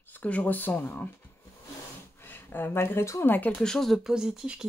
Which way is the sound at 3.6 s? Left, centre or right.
Centre.